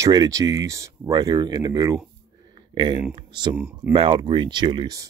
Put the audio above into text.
Shredded cheese right here in the middle, and some mild green chilies.